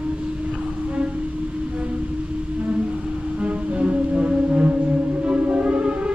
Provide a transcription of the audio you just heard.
(no speech)